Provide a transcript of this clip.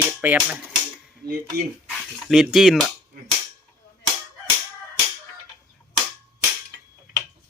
เลท 8 นะ เลทจีน เลทจีนอะ